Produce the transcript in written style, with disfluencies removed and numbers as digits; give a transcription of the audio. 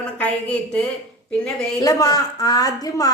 കഴുകിയിട്ട് പിന്നെ വെയിൽ ആദ്യം.